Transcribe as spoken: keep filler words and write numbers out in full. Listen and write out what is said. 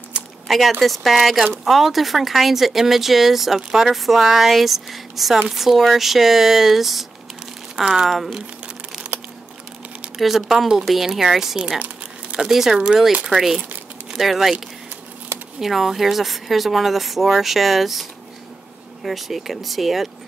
I got this bag of all different kinds of images of butterflies, some flourishes. Um, there's a bumblebee in here, I seen it. But these are really pretty. They're like, you know, here's a here's one of the flourishes. Here so you can see it.